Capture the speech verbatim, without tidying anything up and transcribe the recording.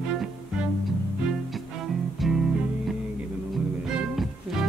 Oke, kita nunggu dulu.